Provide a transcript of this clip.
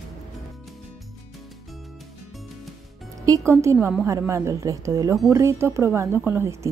Y continuamos armando el resto de los burritos, probando con los distintos.